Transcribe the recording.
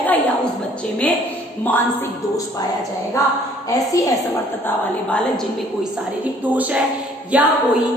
या उस बच्चे में मानसिक दोष पाया जाएगा। ऐसी असमर्थता वाले बालक जिनमें कोई शारीरिक दोष है या कोई